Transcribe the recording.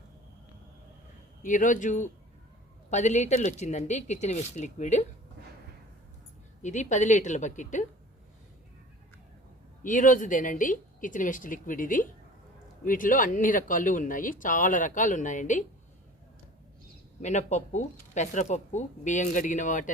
ఈరోజు 10 లీటర్లు వచ్చిందండి kitchen waste liquid. ఇది 10 లీటర్ల బకెట్. ఈ రోజుదేనండి kitchen waste liquid ఇది. వీటిలో అన్ని రకాలు ఉన్నాయి, చాలా రకాలు ఉన్నాయండి. మినపప్పు, పెసరపప్పు, బియ్యం కడిగిన వాటర్.